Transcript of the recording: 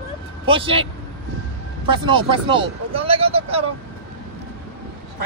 Push it. Press and hold, press and hold. Oh, don't let go of the pedal.